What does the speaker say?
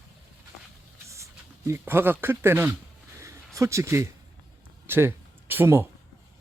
이 과가 클 때는 솔직히 제 주먹.